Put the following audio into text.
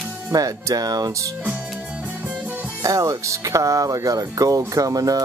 Matt Downs, Alex Cobb, I got a gold coming up.